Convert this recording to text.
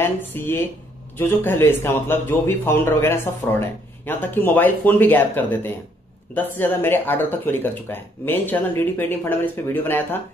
CA जो जो कह लो, इसका मतलब जो भी फाउंडर वगैरह सब फ्रॉड है। यहाँ तक कि मोबाइल फोन भी गायब कर देते हैं। 10 से ज्यादा मेरे ऑर्डर तक चोरी कर चुका है। Main channel DD Paytm fund मैंने इस पे वीडियो बनाया था।